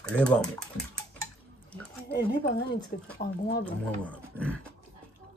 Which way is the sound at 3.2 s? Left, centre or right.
Left.